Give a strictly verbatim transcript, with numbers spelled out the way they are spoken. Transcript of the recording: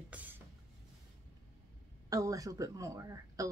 A little bit more, a